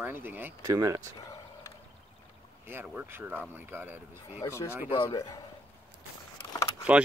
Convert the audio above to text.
Or anything, eh? 2 minutes. He had a work shirt on when he got out of his vehicle. I shish kebabbed it. As long as